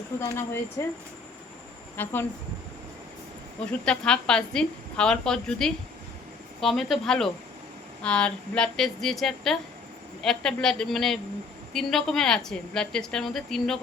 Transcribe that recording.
ওষুধ আনা হয়েছে, এখন ওষুধটা খাক 5 দিন, খাওয়ার পর যদি কমে তো ভালো। আর ব্লাড টেস্ট দিয়েছে একটা, একটা ব্লাড মানে 3 রকমের আছে ব্লাড টেস্টটার মধ্যে, 3 রকম।